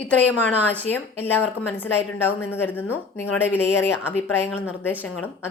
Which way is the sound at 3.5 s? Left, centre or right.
Centre.